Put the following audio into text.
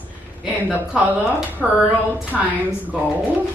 in the color Pearl Times Gold.